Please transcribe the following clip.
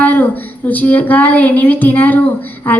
రుచిగా లేనివి తినరు.